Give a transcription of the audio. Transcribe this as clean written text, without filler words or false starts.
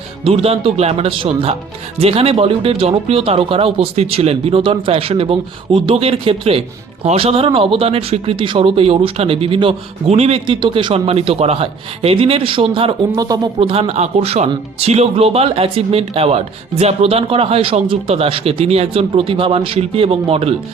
দুর্দান্ত গ্ল্যামারাস সন্ধ্যা, যেখানে বলিউডের জনপ্রিয় তারকারা উপস্থিত ছিলেন। বিনোদন, ফ্যাশন এবং উদ্যোগের ক্ষেত্রে অসাধারণ অবদানের স্বীকৃতি স্বরূপ এই অনুষ্ঠানে বিভিন্ন গুণী ব্যক্তিত্বকে সম্মানিত করা হয়। এদিনের সন্ধ্যার অন্যতম প্রধান আকর্ষণ ছিল global achievement award, যা প্রদান করা হয় সংযুক্তা দাসকে। তিনি একজন প্রতিভাবান শিল্পী এবং মডেল।